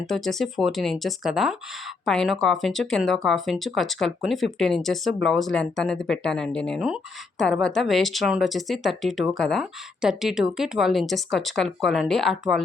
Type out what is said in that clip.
వచ్చేసి 14 ఇంచెస్ కదా, పైన ఒక హాఫ్ ఇంచు కింద ఒక హాఫ్ ఇంచు ఖర్చు కలుపుకుని 15 inches blouse length అనేది పెట్టానండి నేను. తర్వాత వేస్ట్ రౌండ్ వచ్చేసి 32 కదా, 32కి 12 ఇంచెస్ ఖర్చు కలుపుకోవాలండి. ఆ 12